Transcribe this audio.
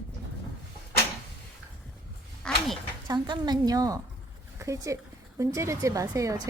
아니, 잠깐만요. 문지르지 마세요.